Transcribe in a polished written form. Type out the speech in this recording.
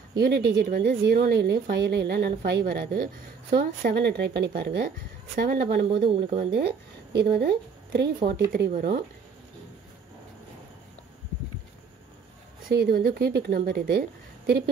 Unit digit வந்து 0லையும் இல்லை 5லையும் இல்லை, அதனால் 5 வராது. ஸோ 7ல் ட்ரை பண்ணி பாருங்கள். 7ல் பண்ணும்போது உங்களுக்கு வந்து இது வந்து 343 வரும். ஸோ இது வந்து கியூபிக் நம்பர். இது திருப்பி.